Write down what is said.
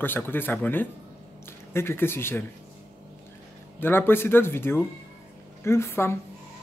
Cloche à côté, s'abonner et cliquer sur j'aime. Dans la précédente vidéo, une femme